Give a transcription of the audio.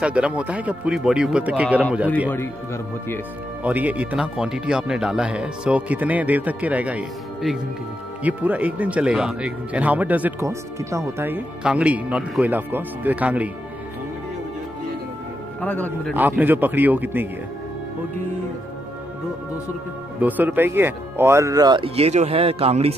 गर्म होता है क्या? पूरी बॉडी ऊपर तक के गर्म हो जाती है? पूरी बॉडी गर्म होती है इससे। और ये इतना क्वांटिटी आपने डाला है, सो कितने देर तक के रहेगा ये? एक दिन के लिए। ये पूरा एक दिन चलेगा? हाँ, एक दिन। And how much does it cost? कितना होता है ये? कांगड़ी, not कोयला ऑफ कोर्स, कांगड़ी। अलग अलग रेट। आपने जो पकड़ी है वो कितने की है? होगी 200 रुपये। 200 रुपए की है। और ये जो है कांगड़ी।